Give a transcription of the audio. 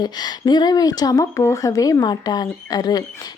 நிறைவேற்றாமல் போகவே மாட்டார்.